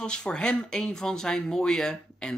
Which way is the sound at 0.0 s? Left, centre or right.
Centre.